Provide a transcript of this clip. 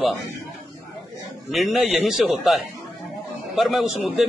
निर्णय यहीं से होता है, पर मैं उस मुद्दे।